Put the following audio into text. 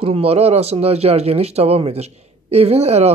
Qurumları arasında gərginlik davam edir. Evin ərazisi.